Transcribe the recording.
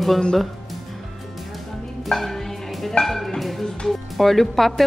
Wanda. Olha o papel.